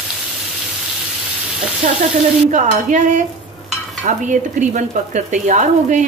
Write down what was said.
अच्छा सा कलर इनका आ गया है। अब ये तकरीबन पककर तैयार हो गए।